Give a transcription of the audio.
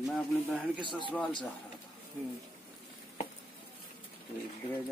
मैं अपनी बहन के ससुराल से आ रहा था। तो।